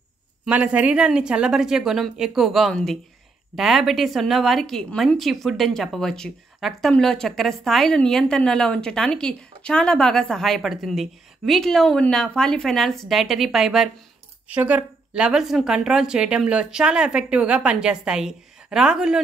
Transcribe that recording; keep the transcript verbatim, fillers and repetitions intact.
మన శరీరాన్ని చల్లబరిచే గుణం ఎక్కువగా ఉంది. డయాబెటీస్ ఉన్నవారికి మంచి ఫుడ్ అని చెప్పవచ్చు. రక్తంలో చక్కెర స్థాయిలు నియంత్రణలో ఉంచడానికి చాలా బాగా సహాయపడుతుంది. వీటిలో ఉన్న polyphenols, dietary fibre sugar లెవెల్స్ను control చేయడంలో చాలా ఎఫెక్టివ్గా పనిచేస్తాయి. రాగుల్లో.